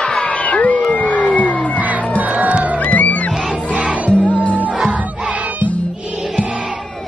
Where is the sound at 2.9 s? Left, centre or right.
Left.